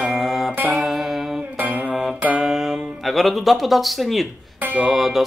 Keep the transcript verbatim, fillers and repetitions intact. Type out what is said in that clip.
Pam, pam, pam, pam. Agora do dó pro dó sustenido. Dó, dó.